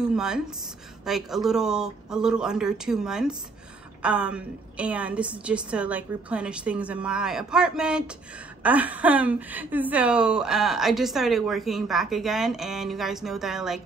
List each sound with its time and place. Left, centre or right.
0.0 s a woman's voice: centre